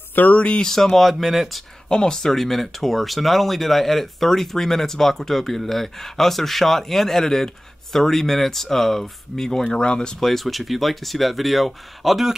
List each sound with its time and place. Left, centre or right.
0.1 s speech: left
0.4 s speech: left
0.7 s speech: centre
1.9 s speech: centre
10.2 s speech: centre